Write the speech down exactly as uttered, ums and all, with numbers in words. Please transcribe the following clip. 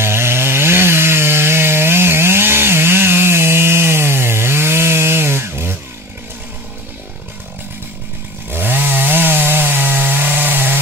(no speech)